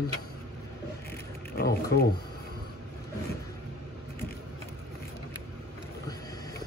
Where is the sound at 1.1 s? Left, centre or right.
Left.